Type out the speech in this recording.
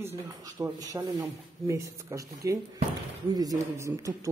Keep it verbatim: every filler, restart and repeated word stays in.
Что обещали нам месяц каждый день. Вывезем, вывезем. Тут.